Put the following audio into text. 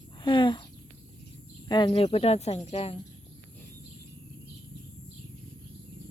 เออ อยู่ไปดอนสังกลาง